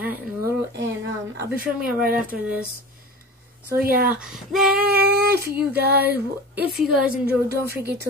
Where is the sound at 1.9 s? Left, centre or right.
Right.